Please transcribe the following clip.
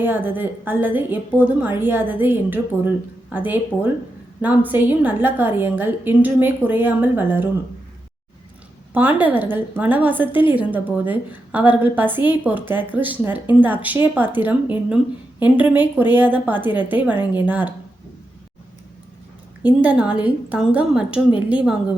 குறையாதது அல்லது எப்போதும் அழியாதது என்று பொருள். அதேபோல் நாம் செய்யும் நல்ல காரியங்கள் என்றுமே குறையாமல் வளரும். பாண்டவர்கள் வனவாசத்தில் இருந்தபோது அவர்கள் பசியை போக்க கிருஷ்ணர் இந்த அக்ஷய பாத்திரம் என்னும் என்றுமே குறையாத பாத்திரத்தை வழங்கினார். இந்த நாளில் தங்கம் மற்றும் வெள்ளி வாங்குவது.